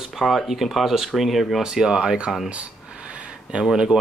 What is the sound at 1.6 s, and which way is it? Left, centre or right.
Speech, centre.